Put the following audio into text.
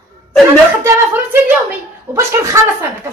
أنا خدامه في روتين يومي وباش كنخلص أنا.